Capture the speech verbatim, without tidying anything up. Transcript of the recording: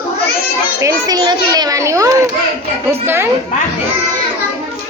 Pencil નથી લેવાની હો મુસ્કાન.